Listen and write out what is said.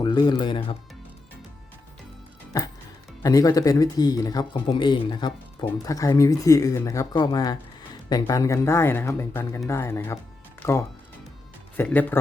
มุนลื่นเลยนะครับ อ่ะอันนี้ก็จะเป็นวิธีนะครับของผมเองนะครับ ผมถ้าใครมีวิธีอื่นนะครับ ก็มาแบ่งปันกันได้นะครับ แบ่งปันกันได้นะครับ ก็ เสร็จเรียบ